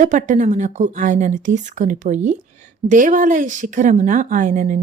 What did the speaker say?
పట్టణమునకు ఆయనను తీసుకొని పోయి దేవాలయ శిఖరమున ఆయనను.